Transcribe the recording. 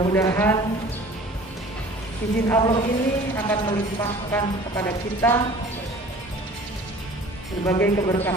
Mudah-mudahan izin Allah ini akan melimpahkan kepada kita berbagai keberkahan.